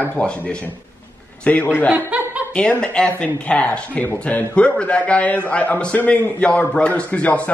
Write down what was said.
Plush edition. See, look at that. MF and Cash, Cable 10. Whoever that guy is, I'm assuming y'all are brothers because y'all sound.